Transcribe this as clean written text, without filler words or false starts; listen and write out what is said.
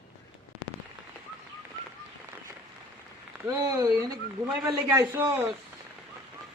ও, এনে ঘুমাইবার লেগে আইছস?